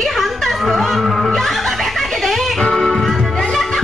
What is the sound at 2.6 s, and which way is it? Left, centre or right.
Music, centre.